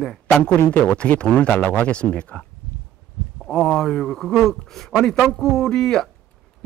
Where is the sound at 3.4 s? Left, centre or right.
Centre.